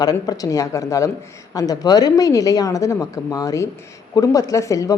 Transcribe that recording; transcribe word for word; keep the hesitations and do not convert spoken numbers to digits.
கடன் பிரச்சனையாக இருந்தாலும் அந்த வறுமை நிலையானது நமக்கு மாறி குடும்பத்தில் செல்வம்.